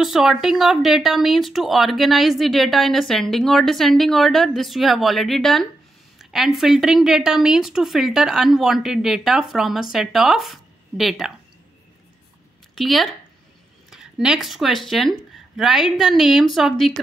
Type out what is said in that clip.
Sorting of data means to organize the data in ascending or descending order. This you have already done. And filtering data means to filter unwanted data from a set of data. Clear? Next question. Write the names of the